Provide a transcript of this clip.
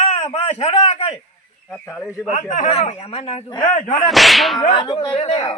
હા, બસ હેડો આગળ. આ થાળી છે બાકી. હાલતા હેડો. ભાઈ, આમાં ના જો. એ જોડે. ખાવાનું કઈ લે.